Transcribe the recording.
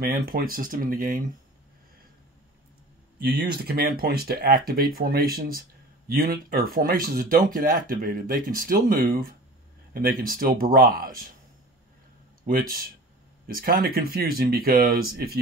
Command point system in the game. You use the command points to activate formations. Unit or formations that don't get activated, they can still move and they can still barrage, which is kind of confusing because if